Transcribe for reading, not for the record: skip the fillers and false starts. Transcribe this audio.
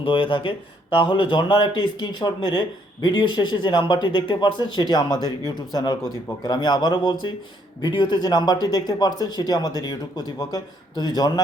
হয়ে থাকে তাহলে ঝর্ণার একটি স্ক্রিনশট মেরে ভিডিও শেষে যে নাম্বারটি দেখতে পাচ্ছেন সেটি আমাদের ইউটিউব চ্যানেল কর্তৃপক্ষের। আমি আবারও বলছি, ভিডিওতে যে নাম্বারটি দেখতে পাচ্ছেন সেটি আমাদের ইউটিউব কর্তৃপক্ষের। যদি ঝর্ণা